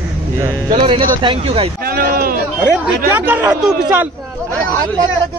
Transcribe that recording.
चलो रहने दो, thank you guys. अरे क्या कर रहा है तू विशाल?